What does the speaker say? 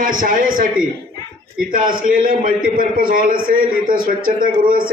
शाळेसाठी इथं असलेलं मल्टीपर्पज हॉल असेल, इथं स्वच्छतागृह असेल.